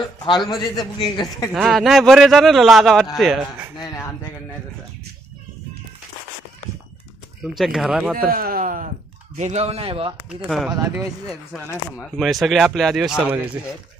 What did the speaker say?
हॉलमध्ये तर बुकिंग करतात. हा, नाही, बरे जणांना लाजा वाटते. हा, नाही नाही, आमच्याकडे नाही तसं. तुमच्या घरा मात्र इथं भेदभाव नाही बा, इथं समाज आदिवासीच आहे, दुसरा नाही समाज. मग सगळे आपले आदिवासी समाजाचे. आहेत.